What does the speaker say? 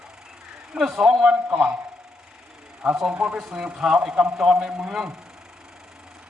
เมื่อ2 วันก่อน ข้าส่งคนไปสืบข่าวไอ้กำจรในเมือง